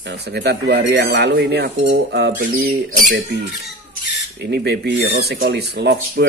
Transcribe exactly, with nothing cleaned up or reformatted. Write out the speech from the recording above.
Nah, sekitar dua hari yang lalu ini aku uh, beli uh, baby. Ini baby Roseicollis Lovebird.